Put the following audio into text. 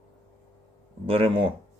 Беремо.